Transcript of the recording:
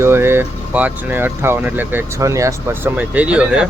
છે 5:58, એટલે કે 6ની આસપાસ સમય થઈ રહ્યો છે.